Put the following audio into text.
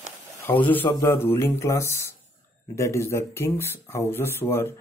Houses of the ruling class, that is the king's houses, were